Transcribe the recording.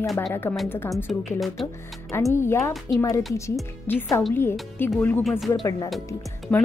या 12 कमांचं काम सुरू केलं होतं आणि या इमारतीची जी सावली आहे ती गोल घुमजवर पडणार होती. म्हणून.